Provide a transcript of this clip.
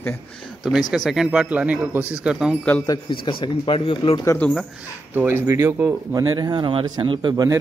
हैं। तो मैं इसका सेकंड पार्ट लाने का कोशिश करता हूँ, कल तक इसका सेकंड पार्ट भी अपलोड कर दूंगा। तो इस वीडियो को बने रहें और हमारे चैनल पर बने।